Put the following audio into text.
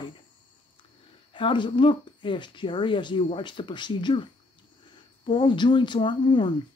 How does it look? Asked Jerry as he watched the procedure. Ball joints aren't worn.